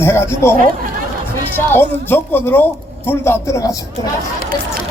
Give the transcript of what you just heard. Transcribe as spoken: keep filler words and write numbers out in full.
해가지고 We shall 오는 조건으로 둘 다 들어가세요. 들어가세요. This two.